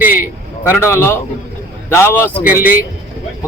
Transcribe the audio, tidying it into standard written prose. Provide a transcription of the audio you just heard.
తరుణంలో దావోస్కి వెళ్ళి.